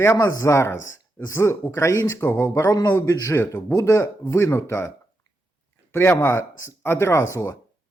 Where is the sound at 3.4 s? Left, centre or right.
Left.